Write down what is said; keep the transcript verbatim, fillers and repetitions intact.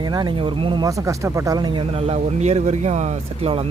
நீங்கள் ஒரு மூணு மாதம் கஷ்டப்பட்டாலும் நீங்கள் வந்து நல்லா ஒன் இயர் வரைக்கும் செட்டில் ஆகலாம்.